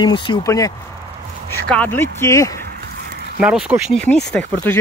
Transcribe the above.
Musí úplně škádliti na rozkošných místech, protože